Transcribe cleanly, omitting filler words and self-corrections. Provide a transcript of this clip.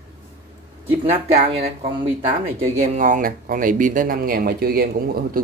Chip nắp cao nha nè, con Mi 8 này chơi game ngon nè, con này pin tới 5.000 mà chơi game cũng tương.